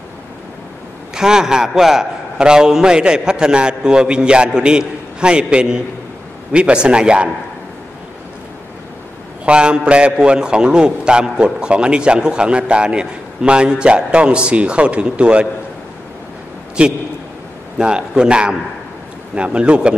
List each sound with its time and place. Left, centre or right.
1.1 s a man's voice: centre
9.5 s a man's voice: centre
16.8 s a sound: centre
17.7 s a man's voice: centre